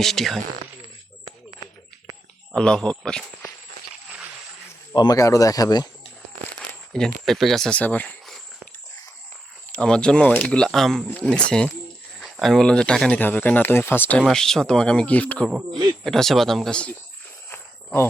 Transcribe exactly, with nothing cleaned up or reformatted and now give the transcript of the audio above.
মিষ্টি হয়। আল্লাহু আকবার। ও আমাকে আরো দেখাবে। এই যে পেঁপে গাছ আছে আবার। আমার জন্য এগুলো আম নিছে। আমি বললাম যে টাকা নিতে হবে, কেন না তুমি ফার্স্ট টাইম আসছো, তোমাকে আমি গিফট করব। এটা হচ্ছে বাদাম গাছ। ও।